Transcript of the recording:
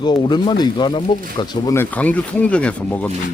이거 오랜만에 이거 하나 먹을까? 저번에 광주 송정에서 먹었는데.